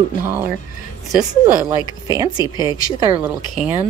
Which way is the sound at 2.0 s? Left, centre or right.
Centre.